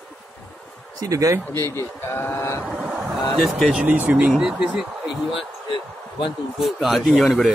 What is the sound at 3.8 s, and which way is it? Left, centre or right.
Speech, right.